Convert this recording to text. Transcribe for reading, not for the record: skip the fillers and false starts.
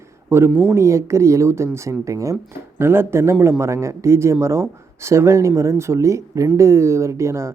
ஒரு 3 ஏக்கர் 75 சென்ட்டுங்க. நல்லா தென்னம்பழம் மரங்க, டிஜே மரம், செவல்னி மரம்னு சொல்லி 2 வெரைட்டியான.